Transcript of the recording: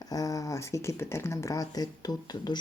скільки петель набрати. Тут дуже